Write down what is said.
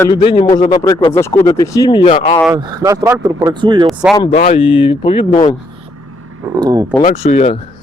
Людині може, наприклад, зашкодити хімія, а наш трактор працює сам, да, і відповідно, ну, полегшує.